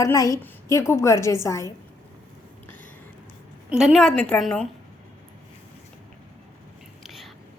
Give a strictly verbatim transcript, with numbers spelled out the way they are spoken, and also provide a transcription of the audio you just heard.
नाही, हे खूप गरजेचं आहे. धन्यवाद मित्रांनो.